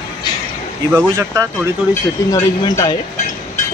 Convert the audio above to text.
ही बघू शकता, थोडी थोडी सेटिंग अरेंजमेंट आहे.